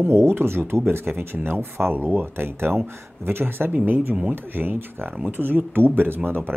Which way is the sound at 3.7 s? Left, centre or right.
Right.